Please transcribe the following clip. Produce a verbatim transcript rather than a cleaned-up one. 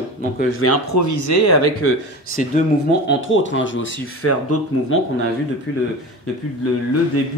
Donc euh, je vais improviser avec euh, ces deux mouvements, entre autres, hein. Je vais aussi faire d'autres mouvements qu'on a vus depuis le, depuis le, le début.